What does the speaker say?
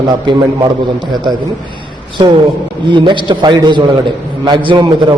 Payment ಮಾಡ್ಬೋದು ಅಂತ ಹೇಳ್ತಾ ಇದ್ದೀನಿ. ಸೊ ಈ ನೆಕ್ಸ್ಟ್ 5 ಡೇಸ್ ಒಳಗಡೆ ಮ್ಯಾಕ್ಸಿಮಮ್ ಇದರ.